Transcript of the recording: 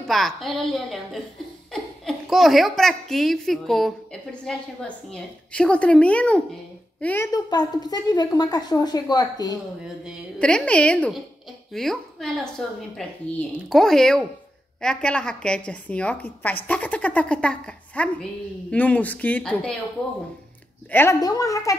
Pá. Olha ali olhando. Correu pra aqui e ficou. É por isso que ela chegou assim, é? Chegou tremendo? É. Ê, do pá, tu precisa de ver como a cachorra chegou aqui. Oh, meu Deus. Tremendo, viu? Mas ela só vem pra aqui, hein? Correu. É aquela raquete assim, ó, que faz taca, taca, taca, taca, sabe? Vi. No mosquito. Até eu corro. Ela deu uma raquete.